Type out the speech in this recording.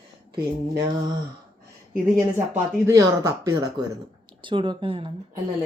പിന്നെ ഇതിങ്ങനെ ചപ്പാത്തി, ഇത് ഞാൻ തപ്പി നടക്കുമായിരുന്നു. ചൂട് വെക്കാനാണ്. അല്ലല്ല.